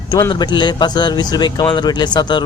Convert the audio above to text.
किमान दर भेटलेले 5020 रुपये, कमाल दर भेटले 7000.